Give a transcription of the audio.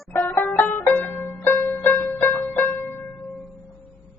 (no speech)